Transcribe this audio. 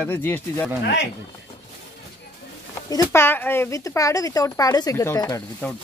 ಅದೇ GST. ಇದು with pad, without pad ಸಿಗುತ್ತೆ. Without pad, without.